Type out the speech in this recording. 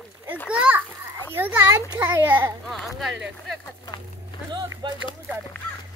이거 여기 안 가요. 어, 안 갈래. 그래, 가지 마. 너 말 너무 잘해.